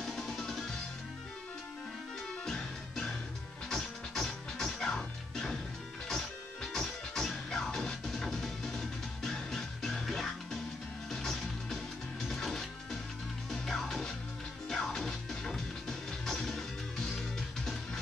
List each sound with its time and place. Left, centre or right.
0.0 s music: centre
2.4 s music: centre